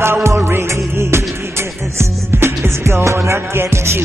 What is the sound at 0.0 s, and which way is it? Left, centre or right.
Music, right.